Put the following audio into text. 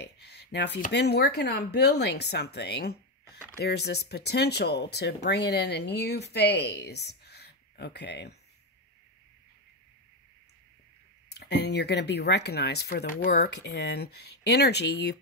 Now, if you've been working on building something, there's this potential to bring it in a new phase. Okay. And you're going to be recognized for the work and energy you've